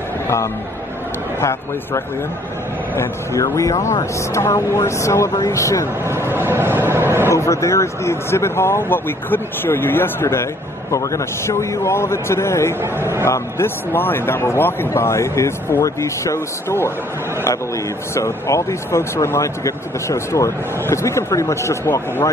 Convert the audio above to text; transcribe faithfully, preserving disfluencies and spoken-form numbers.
Um, pathways directly in. And here we are, Star Wars Celebration. Over there is the exhibit hall, what we couldn't show you yesterday, but we're gonna show you all of it today. Um, this line that we're walking by is for the show store, I believe. So all these folks are in line to get into the show store, because we can pretty much just walk right